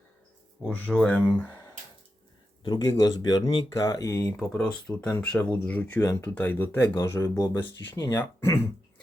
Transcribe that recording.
Użyłem drugiego zbiornika i po prostu ten przewód wrzuciłem tutaj do tego, żeby było bez ciśnienia.